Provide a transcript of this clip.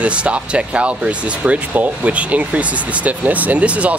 The StopTech caliper is this bridge bolt, which increases the stiffness, and this is all